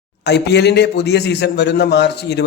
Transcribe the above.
IPLന്റെ പുതിയ സീസൺ വരുന്ന മാർച്ച്